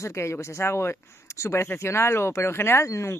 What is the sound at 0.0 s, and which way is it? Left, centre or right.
Speech, left.